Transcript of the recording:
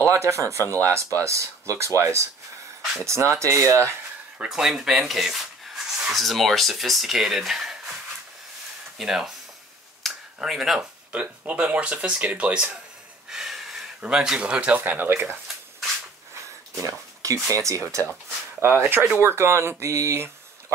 A lot different from the last bus, looks-wise. It's not a reclaimed man cave. This is a more sophisticated, you know, I don't even know, but a little bit more sophisticated place. Reminds you of a hotel, kind of like a, you know, cute fancy hotel. I tried to work on the